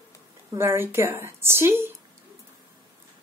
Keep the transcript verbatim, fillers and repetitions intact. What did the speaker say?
Very good. 七。